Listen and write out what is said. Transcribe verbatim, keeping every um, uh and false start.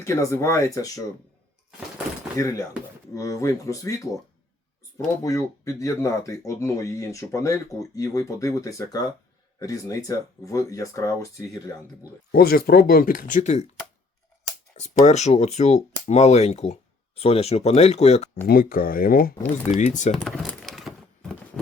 Тільки називається, що гірлянда. Вимкну світло, спробую під'єднати одну і іншу панельку, і ви подивитесь, яка різниця в яскравості гірлянди буде. Отже, спробуємо підключити спершу оцю маленьку сонячну панельку, як вмикаємо. Ось дивіться.